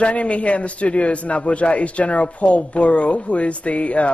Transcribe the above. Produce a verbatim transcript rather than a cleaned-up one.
Joining me here in the studios in Abuja is General Paul Boroh, who is the uh,